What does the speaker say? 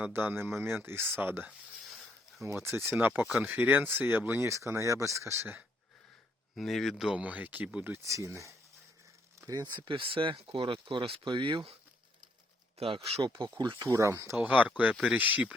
На даний момент із сада. От, це ціна по конференції, Яблунівська, Ноябрьська ще невідомо, які будуть ціни. В принципі, все, коротко розповів. Так, що по культурам? Талгарку я перещіплю.